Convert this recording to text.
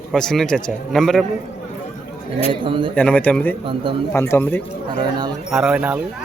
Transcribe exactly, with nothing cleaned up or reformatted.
First నుంచి వచ్చా. Number రేపు? ఎనభై తొమ్మిది. ఎనభై తొమ్మిది. పంతొమ్మిది. పంతొమ్మిది. అరవై నాలుగు. అరవై నాలుగు.